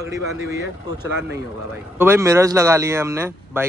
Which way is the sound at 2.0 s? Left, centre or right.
Centre.